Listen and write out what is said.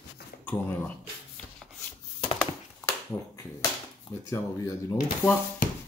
Come va? Ok, mettiamo via di nuovo qua.